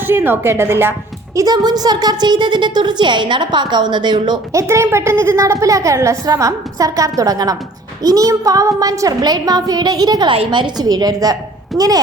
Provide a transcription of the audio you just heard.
രാഷ്ട്രീയം നോക്കേണ്ടതില്ല. ഇത് മുൻ സർക്കാർ ചെയ്തതിന്റെ തുടർച്ചയായി നടപ്പാക്കാവുന്നതേയുള്ളൂ. എത്രയും പെട്ടെന്ന് ഇത് നടപ്പിലാക്കാനുള്ള ശ്രമം സർക്കാർ തുടങ്ങണം. ഇനിയും പാവം മനുഷ്യർ ബ്ലേഡ് മാഫിയയുടെ ഇരകളായി മരിച്ചു വീഴരുത്. ഇങ്ങനെ.